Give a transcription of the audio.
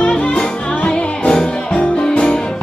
I am.